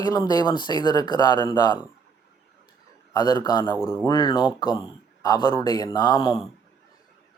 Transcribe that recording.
தேவன் செய்திருக்கிறார் என்றால் அதற்கான ஒரு உள்நோக்கம் அவருடைய நாமம்.